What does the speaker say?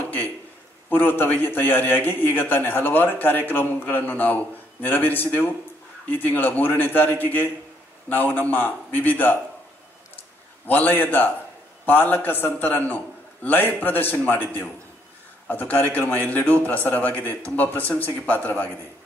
ಪೂರ್ವ ತಯಾರಿಯಾಗಿ ಈಗ ತಾನೇ ಹಲವಾರು ಕಾರ್ಯಕ್ರಮಗಳನ್ನು ನಾವು ನೆರವೇರಿಸಿದೆವು. ಈ ತಿಂಗಳ 3ನೇ ತಾರೀಕಿಗೆ ನಾವು ನಮ್ಮ ವಿವಿಧ ವಲಯದ ಪಾಲಕ ಸಂತರನ್ನು ಲೈವ್ ಪ್ರದರ್ಶನ ಮಾಡಿದ್ದೆವು. ಅದು ಕಾರ್ಯಕ್ರಮ ಎಲ್ಲೆಡೂ ಪ್ರಸಾರವಾಗಿದೆ, ತುಂಬ ಪ್ರಶಂಸೆಗೆ ಪಾತ್ರವಾಗಿದೆ.